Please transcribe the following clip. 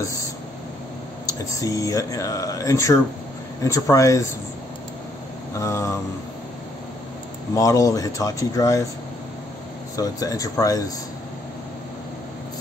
It's the enterprise model of a Hitachi drive. So it's an enterprise.